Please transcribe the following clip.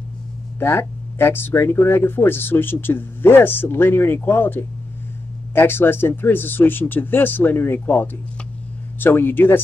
That x is greater than or equal to negative 4 is the solution to this linear inequality. X less than 3 is the solution to this linear inequality. So when you do that